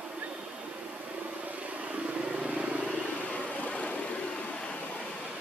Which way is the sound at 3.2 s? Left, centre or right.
Left.